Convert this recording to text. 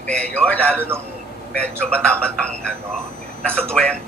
Mayor, lalo nung medyo bata-batang ano, nasa 20.